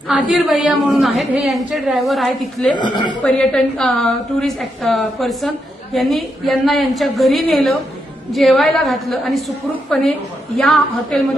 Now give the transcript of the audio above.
आदिर भैया म्हणून आहेत, हे यांचे ड्रायव्हर आहेत इथले पर्यटन टुरिस्ट पर्सन. यांनी यांना यांच्या घरी नेलं, जेवायला घातलं आणि सुखरूपपणे या हॉटेलमध्ये.